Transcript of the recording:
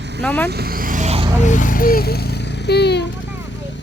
No man.